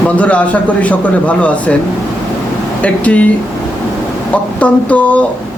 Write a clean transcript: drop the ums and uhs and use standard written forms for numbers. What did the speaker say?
বন্ধুরা, আশা করি সকলে ভালো আছেন। একটি অত্যন্ত